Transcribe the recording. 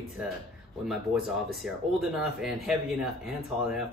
To when my boys obviously are old enough and heavy enough and tall enough.